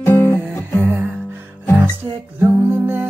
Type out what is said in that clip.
Yeah, plastic loneliness.